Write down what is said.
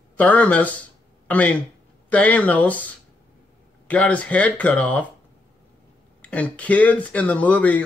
Thanos got his head cut off, and kids in the movie